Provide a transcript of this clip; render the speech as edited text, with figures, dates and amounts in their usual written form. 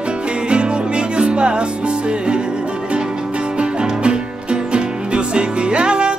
que ilumine os passos seus. Eu sei que ela